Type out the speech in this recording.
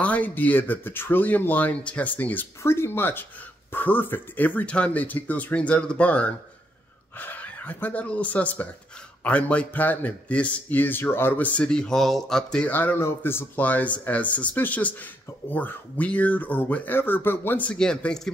Idea that the Trillium line testing is pretty much perfect every time they take those trains out of the barn, I find that a little suspect. I'm Mike Patton, and this is your Ottawa City Hall update. I don't know if this applies as suspicious or weird or whatever, but once again, thanks.